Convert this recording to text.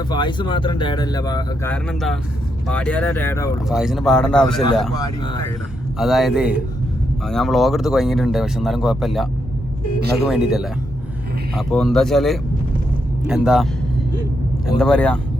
ഫായിസ് മാത്രം ഡേഡല്ല, കാരണം എന്താ, പാടിയാലേ ഡേഡാവുള്ളൂ. ഫായിസിന് പാടേണ്ട ആവശ്യമില്ല. അതായത് ഞാൻ വ്ളോഗ് എടുത്ത് കുഴങ്ങിയിട്ടുണ്ട്, പക്ഷെ എന്നാലും കുഴപ്പമില്ല, നിങ്ങൾക്ക് വേണ്ടിയിട്ടല്ലേ. അപ്പോൾ എന്താ വെച്ചാൽ എന്താ പറയാ.